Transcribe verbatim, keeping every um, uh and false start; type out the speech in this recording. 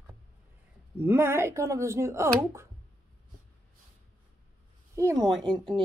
Maar ik kan hem dus nu ook hier mooi in.